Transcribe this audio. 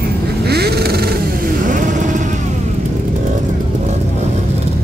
(no speech)